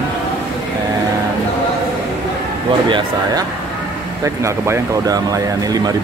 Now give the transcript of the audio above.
And luar biasa ya. Saya nggak kebayang kalau udah melayani 5.000.